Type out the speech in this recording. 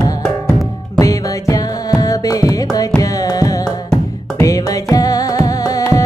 बेवजह बेवजह बेवजह।